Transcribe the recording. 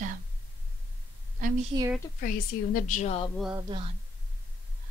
I'm here to praise you on the job well done.